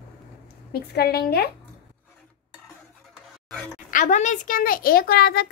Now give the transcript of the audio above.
Mix कर लेंगे। अब हम इसके अंदर 1 और आधा।